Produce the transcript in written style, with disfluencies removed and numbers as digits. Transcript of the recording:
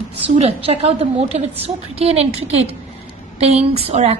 Surat. Check out the motif, it's so pretty and intricate. Pinks or